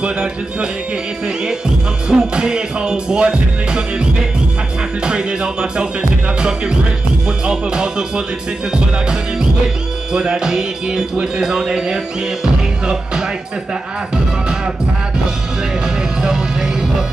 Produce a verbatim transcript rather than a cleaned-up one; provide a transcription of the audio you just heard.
But I just couldn't get into it. I'm too big, homeboy, simply couldn't fit. I concentrated on myself and then I struck it rich. Was off of multiple intentions, but I couldn't switch. But I did get switches on that F ten Blazer, like Mister Oscar, my partner, slash next door neighbor.